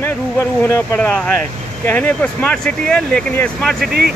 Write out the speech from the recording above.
में रूबरू होना पड़ रहा है। कहने को स्मार्ट सिटी है, लेकिन ये स्मार्ट सिटी।